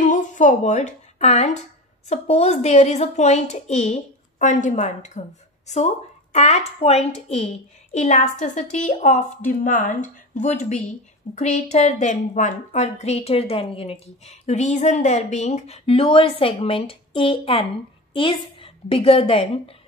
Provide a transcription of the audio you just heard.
Move forward and suppose there is a point A on demand curve. So at point A, elasticity of demand would be greater than 1 or greater than unity. Reason there being lower segment AN is bigger than